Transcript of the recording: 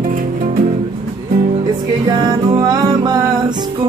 Es que ya no amas.